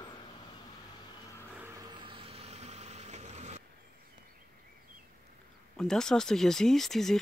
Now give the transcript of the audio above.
Und das, was du hier siehst, diese